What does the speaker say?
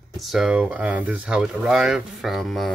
So this is how it arrived from